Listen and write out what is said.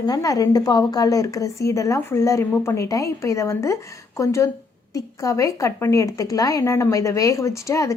நான் 2 பாவக்காயில் இருக்கிற சீடெல்லாம் ஃபுல்லாக ரிமூவ் பண்ணிட்டேன். இப்போ இதை வந்து கொஞ்சம் திக்காகவே கட் பண்ணி எடுத்துக்கலாம். ஏன்னா நம்ம இதை வேக வச்சுட்டு.